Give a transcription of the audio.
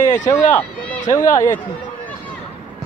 예, 재우야, 재우야, 예.